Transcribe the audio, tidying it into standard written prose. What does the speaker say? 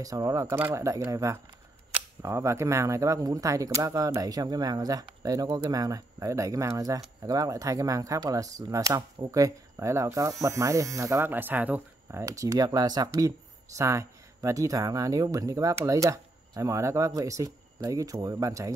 Sau đó là các bác lại đẩy cái này vào. Đó, và cái màng này các bác muốn thay thì các bác đẩy cho em cái màng này ra. Đây nó có cái màng này, đấy, đẩy cái màng này ra là các bác lại thay cái màng khác vào là xong. Ok, đấy là các bác bật máy lên là các bác lại xài thôi. Đấy, chỉ việc là sạc pin xài, và thi thoảng là nếu bẩn thì các bác lấy ra, đấy, mở ra các bác vệ sinh, lấy cái chổi bàn chải.